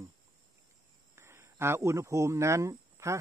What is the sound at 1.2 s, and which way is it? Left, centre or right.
Speech, right.